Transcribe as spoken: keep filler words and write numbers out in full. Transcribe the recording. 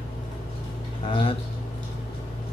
At.